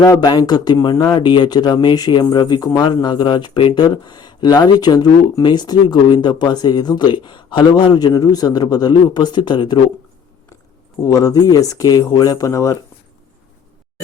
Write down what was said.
Bank Thimmanna, DH Ramesh, M Ravikumar, Nagaraj painter, lorry Chandru, ಮೇಸ್ತ್ರಿ ಗೋವಿಂದಪ್ಪ ಸೇರಿದಂತೆ ಹಲವಾರು ಜನರು ಈ ಸಂದರ್ಭದಲ್ಲಿ ಉಪಸ್ಥಿತರಿದ್ದರು. ವರದಿ ಎಸ್ಕೆ ಹೋಳೆಪ್ಪನವರ್.